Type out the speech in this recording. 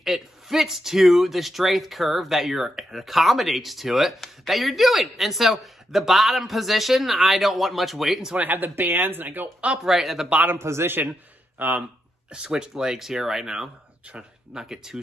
It fits to the strength curve that it accommodates to it that you're doing. And so the bottom position, I don't want much weight. And so when I have the bands and I go upright at the bottom position, switched legs here right now, I'm trying to not get too